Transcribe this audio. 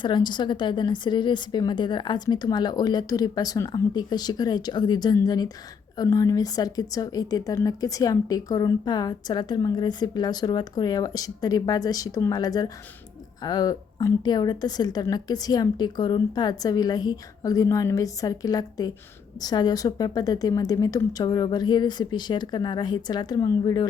सर्वांचे स्वागत आहे धनश्री रेसिपीमध्ये. तर आज मी तुम्हाला ओल्या तुरीपासून आमटी कशी करायची, अगदी झणझणीत नॉनव्हेजसारखी चव येते, तर नक्कीच ही आमटी करून पहा. चला तर मग रेसिपीला सुरुवात करूया. अशी तरी बाज अशी तुम्हाला जर आमटी आवडत असेल तर नक्कीच ही आमटी करून पहा. चवीलाही अगदी नॉनव्हेजसारखी लागते. साध्या सोप्या पद्धतीमध्ये मी तुमच्याबरोबर ही रेसिपी शेअर करणार आहे. चला तर मग व्हिडिओ.